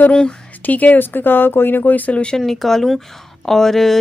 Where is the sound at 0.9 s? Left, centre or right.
Left.